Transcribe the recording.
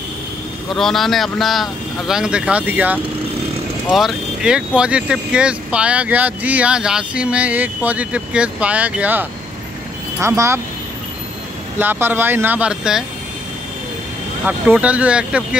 Corona ने अपना रंग दिखा दिया और एक पॉजिटिव केस पाया गया। जी हाँ, झांसी में एक पॉजिटिव केस पाया गया। हम अब लापरवाही ना बरतें। अब टोटल जो एक्टिव केस।